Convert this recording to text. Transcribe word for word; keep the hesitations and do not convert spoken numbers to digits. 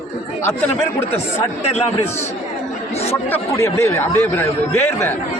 அத்தனை பேர் கொடுத்த சட்டை எல்லாம் அப்படியே சொட்டக்கூடிய அப்படியே அப்படியே வேர்வை.